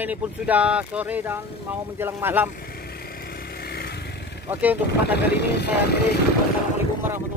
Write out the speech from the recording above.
Ini pun sudah sore dan mau menjelang malam. Oke, untuk kesempatan kali ini saya akhiri. Wassalamualaikum warahmatullahi.